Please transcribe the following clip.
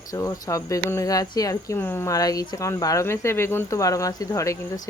তো সব বেগুন গাছই আর কি মারা গিয়েছে, কারণ 12 মাসে বেগুন তো 12 মাসই ধরে, কিন্তু।